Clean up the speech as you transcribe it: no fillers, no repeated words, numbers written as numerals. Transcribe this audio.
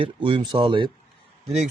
Uyum sağlayıp.